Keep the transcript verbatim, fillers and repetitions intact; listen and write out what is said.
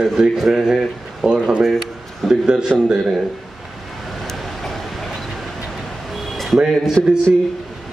देख रहे हैं और हमें दिग्दर्शन दे रहे हैं। मैं N C D C.